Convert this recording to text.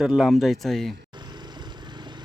लांब जायचं आहे.